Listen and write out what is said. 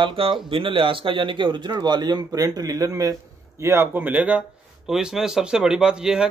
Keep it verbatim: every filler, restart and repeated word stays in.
का बिन लियास का, यानी कि original volume print linen में ये आपको मिलेगा। तो इसमें सबसे बड़ी बात यह है।